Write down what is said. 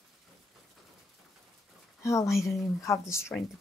Hell, I don't even have the strength to